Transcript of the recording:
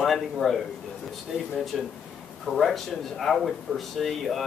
Winding road. As Steve mentioned, corrections, I would foresee us.